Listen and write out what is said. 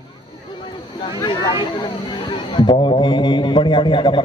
बहुत ही बढ़िया खेल का।